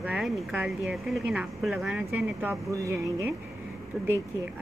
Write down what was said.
लगाया, निकाल दिया था, लेकिन आपको लगाना चाहिए, नहीं तो आप भूल जाएंगे। तो देखिए।